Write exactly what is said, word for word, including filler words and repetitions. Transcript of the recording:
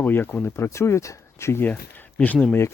Як вони працюють, чи є між ними.